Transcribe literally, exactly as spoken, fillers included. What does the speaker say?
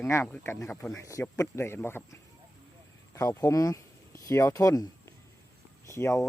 งามคือกันนะครับพุ่นน่ะเขียวปึ๊ดเลยเห็นบ่ครับ เขาผมเขียวทน เขียว